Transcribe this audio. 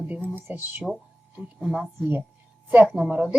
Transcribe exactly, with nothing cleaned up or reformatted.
Дивимося, що тут у нас є. Цех номер один.